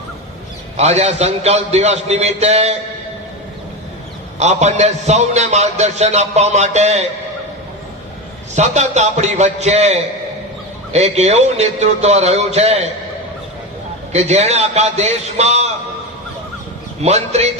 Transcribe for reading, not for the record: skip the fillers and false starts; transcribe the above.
આજે આ સંકલ્પ દિવસ નિમિત્તે આપણને સૌને માર્ગદર્શન આપવા માટે સતત આપણી વચ્ચે એક એવું નેતૃત્વ રહ્યું છે કે જેણે આખા દેશમાં મંત્રી.